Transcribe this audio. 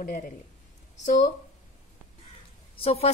ಇಲ್ಲಿ. So first.